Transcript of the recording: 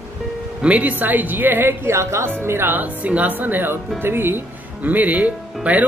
मेरी साइज ये है कि आकाश मेरा सिंहासन है और पृथ्वी मेरे पैरों।